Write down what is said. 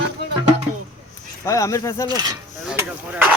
হয় আমির ফেসাল আছে।